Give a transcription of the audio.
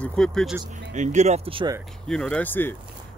Quit pitches and get off the track. You know, that's it.